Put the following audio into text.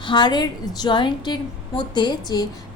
হাড়ের জয়েন্টের মধ্যে যে